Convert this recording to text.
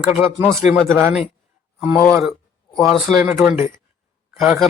వెంకటరత్నం శ్రీమతి రాణి అమ్మవారు వారసులైనటువంటి కాకర్ల.